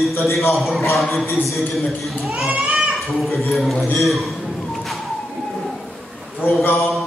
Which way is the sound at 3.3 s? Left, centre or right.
Centre.